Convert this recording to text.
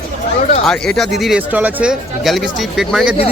আর এটা দিদির স্টল আছে গ্যালিফ স্ট্রিট পেট মার্কেট। দিদি।